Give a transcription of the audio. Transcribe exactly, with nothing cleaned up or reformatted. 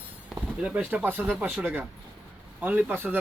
এটা প্রাইসটা পাঁচ হাজার পাঁচশো টাকা, অনলি পাঁচ হাজার।